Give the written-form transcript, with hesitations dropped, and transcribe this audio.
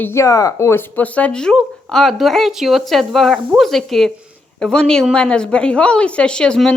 Я ось посаджу, а до речі, оце два гарбузики, вони в мене зберігалися ще з